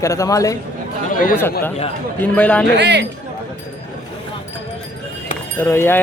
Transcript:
करायचा माल आहे, बघू शकता. तीन बैल आणले त्यांनी. तर या.